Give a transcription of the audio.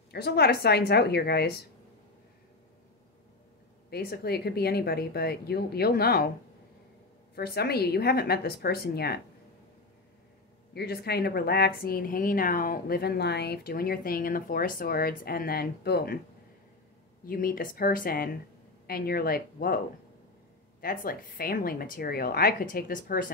There's a lot of signs out here, guys. Basically, it could be anybody, but you'll know. For some of you, you haven't met this person yet. You're just kind of relaxing, hanging out, living life, doing your thing in the Four of Swords, and then boom, you meet this person and you're like, whoa, that's like family material. I could take this person.